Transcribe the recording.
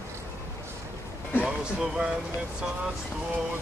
Благословенне царство.